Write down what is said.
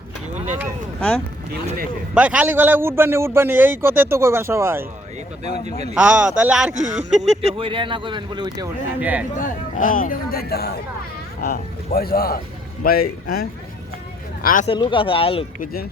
হ্যাঁ ভাই, খালি গলায় উঠবানি উঠবানি এই কথাই তো কইবেন সবাই। হ্যাঁ, তাহলে আর কি? হ্যাঁ। হ্যাঁ। ভাই, হ্যাঁ আছে লোক আছে, আয় লোক, বুঝছেন।